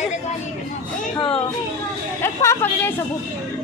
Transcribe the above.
हो, एक पापा के जैसा भूत।